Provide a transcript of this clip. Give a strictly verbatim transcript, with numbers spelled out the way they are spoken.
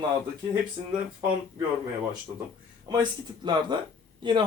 Hepsinde fan görmeye başladım. Ama eski tiplerde yine.